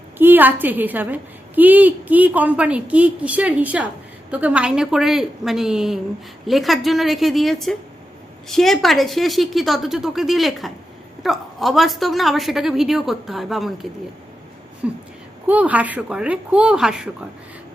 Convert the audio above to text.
কি আছে হিসাবে? কি কি কোম্পানি, কি কিসের হিসাব তোকে মাইনে করে মানে লেখার জন্য রেখে দিয়েছে? সে পারে, সে শিক্ষিত, অথচ তোকে দিয়ে লেখায়। এটা অবাস্তব না? আবার সেটাকে ভিডিও করতে হয় বামনকে দিয়ে। খুব হাস্যকর রে, খুব হাস্যকর।